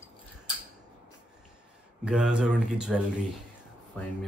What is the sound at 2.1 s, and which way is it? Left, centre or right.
Speech, centre.